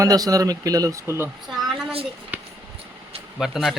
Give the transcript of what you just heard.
మంది వస్తున్నారు మీకు పిల్లలు స్కూల్లో? చాలా మంది. భరతనాట్యం.